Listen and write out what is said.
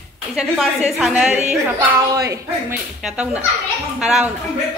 ꯏꯆꯟꯅꯨꯄꯥꯁꯦ ꯁꯥꯟꯅꯔꯤ, ꯃꯄꯥ ꯍꯣꯏ ꯃꯣꯏ ꯀꯩꯅꯣ ꯇꯧꯅ ꯍꯔꯥꯎꯅ꯫